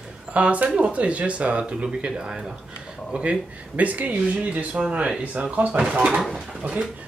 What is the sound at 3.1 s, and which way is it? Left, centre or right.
Speech, right.